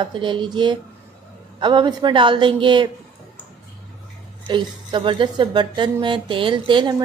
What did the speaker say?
से ले लीजिए। अब हम इसमें डाल देंगे इस ज़बरदस्त से बर्तन में तेल। तेल हमने।